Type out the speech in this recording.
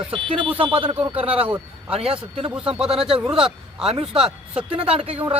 सक्तीने भूसंपादन करून करणार आहोत आणि या सक्तीने भूसंपादनाच्या विरोधात आम्ही सुद्धा सक्तीने दांडके घेऊन.